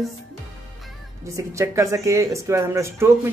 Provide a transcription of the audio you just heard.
जिसे कि चेक कर सके। उसके बाद हम लोग स्ट्रोक में।